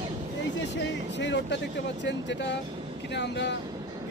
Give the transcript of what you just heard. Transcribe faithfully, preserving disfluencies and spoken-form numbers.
এই যে সেই সেই রোডটা দেখতে পাচ্ছেন, যেটা কিনা আমরা।